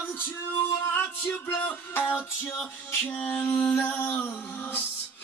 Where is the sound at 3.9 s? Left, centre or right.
Left.